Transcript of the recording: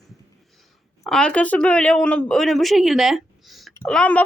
Arkası böyle, onu önü bu şekilde. Lamba.